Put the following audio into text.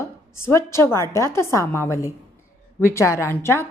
स्वच्छ वाट्यात सामावले. विचारांच्या.